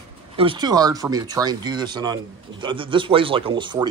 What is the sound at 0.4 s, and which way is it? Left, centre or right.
Speech, centre.